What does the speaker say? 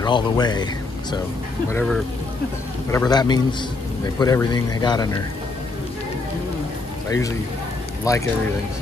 All the way. So whatever that means, they put everything they got in there. I usually like everything.